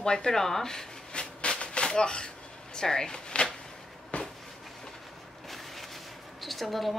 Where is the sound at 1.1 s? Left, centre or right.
Left.